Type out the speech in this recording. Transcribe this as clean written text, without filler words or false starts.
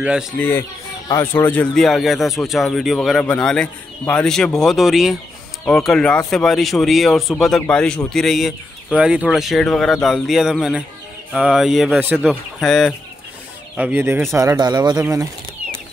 इसलिए आज थोड़ा जल्दी आ गया था, सोचा वीडियो वगैरह बना लें। बारिशें बहुत हो रही हैं और कल रात से बारिश हो रही है और सुबह तक बारिश होती रही है। तो यार ये थोड़ा शेड वगैरह डाल दिया था मैंने। ये वैसे तो है, अब ये देखें सारा डाला हुआ था मैंने।